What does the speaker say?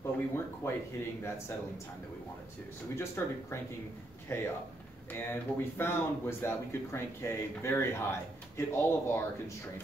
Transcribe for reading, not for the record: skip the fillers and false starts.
But we weren't quite hitting that settling time that we wanted to. So we just started cranking K up. And what we found was that we could crank K very high, hit all of our constraints.